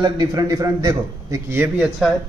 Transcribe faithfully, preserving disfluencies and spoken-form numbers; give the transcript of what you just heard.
अलग different different देखो, एक ये भी अच्छा है।